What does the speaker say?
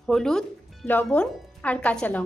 হলুদ, লবণ আর কাঁচা লঙ্কা।